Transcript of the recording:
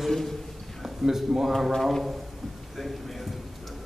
Mr. Mohan Rao. Thank you, Mayor.